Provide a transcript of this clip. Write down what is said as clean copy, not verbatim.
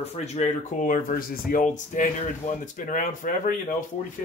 Refrigerator cooler versus the old standard one that's been around forever, you know, 40,